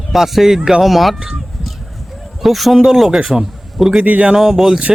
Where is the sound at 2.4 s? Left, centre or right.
Centre.